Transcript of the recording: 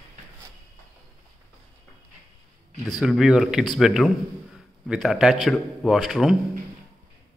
This will be your kids' bedroom with attached washroom.